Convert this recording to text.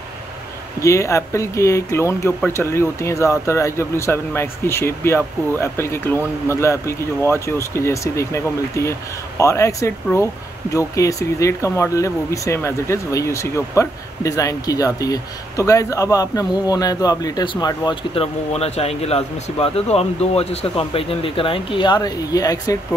ये एप्पल के क्लोन के ऊपर चल रही होती हैं ज़्यादातर। HW7 Max की शेप भी आपको एप्पल के क्लोन, मतलब एप्पल की जो वॉच है उसके जैसी देखने को मिलती है। और X8 Pro जो कि सीरीज़ 8 का मॉडल है वो भी same as it is वही उसी के ऊपर डिज़ाइन की जाती है। तो गाइज़ अब आपने मूव होना है तो आप latest smart watch की तरफ मूव होना चाहेंगे, लाजमी सी बात है। तो हम दो वॉचेस का कंपैरिजन लेकर आए कि यार ये X8 Pro।